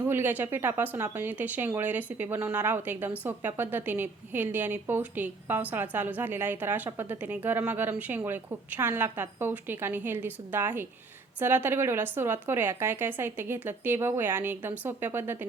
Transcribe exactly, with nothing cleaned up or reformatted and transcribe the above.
हुलग्याच्या पिठापासून आपण इथे शेंगोळे रेसिपी बनवणार आहोत एकदम सोप्या पद्धतीने, हेल्दी आणि पौष्टिक. पावसाळा चालू झालेला आहे तर अशा पद्धतीने गरमागरम शेंगोळे खूप छान लागतात, पौष्टिक आणि हेल्दीसुद्धा आहे. चला तर व्हिडिओला सुरुवात करूया. काय काय साहित्य घेतलं ते बघूया आणि एकदम सोप्या पद्धतीने.